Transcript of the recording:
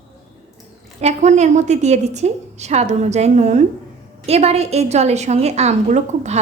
এখন এর মধ্যে দিয়ে দিচ্ছি স্বাদ অনুযায়ী নুন। এবারে এই জলের সঙ্গে আমগুলো খুব ভালো।